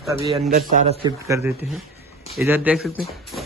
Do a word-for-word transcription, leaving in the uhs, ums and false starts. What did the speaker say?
अभी अंदर सारा शिफ्ट कर देते हैं। इधर देख सकते हैं।